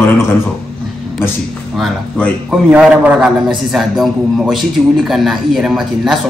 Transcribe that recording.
Kanu sɔrɔ. Merci. Voilà. Oui. Komi aw yɛrɛ bɔra k'a lamɛn sisan, donc mɔgɔ si tɛ wuli ka na i yɛrɛ ma ten n'a sɔrɔ.